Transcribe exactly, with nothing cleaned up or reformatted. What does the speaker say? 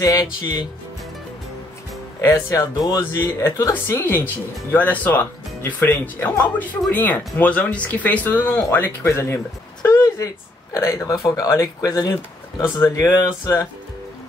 Sete, essa é a doze, é tudo assim, gente. E olha só, de frente, é um álbum de figurinha. O mozão disse que fez tudo num... Olha que coisa linda. Ai, gente, peraí, não vai focar. Olha que coisa linda. Nossas alianças.